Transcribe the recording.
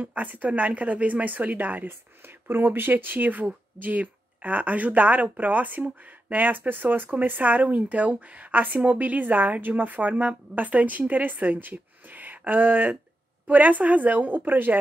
A se tornarem cada vez mais solidárias. Por um objetivo de ajudar ao próximo, né, as pessoas começaram então a se mobilizar de uma forma bastante interessante. Por essa razão, o projeto